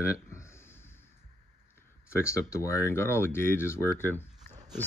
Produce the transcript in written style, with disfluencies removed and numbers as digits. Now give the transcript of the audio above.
In it. Fixed up the wiring, got all the gauges working. This